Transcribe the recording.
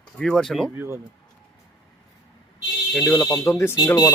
We version. 2019, single.